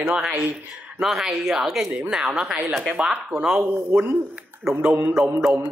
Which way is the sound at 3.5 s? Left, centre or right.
Right.